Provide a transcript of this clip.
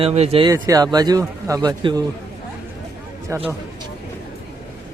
અમે જઈએ છીએ આ બાજુ, આ બાજુ. ચાલો.